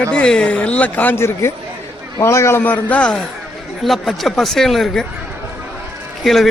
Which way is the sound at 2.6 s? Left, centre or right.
Centre.